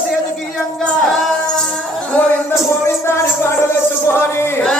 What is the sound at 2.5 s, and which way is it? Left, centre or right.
Music, left.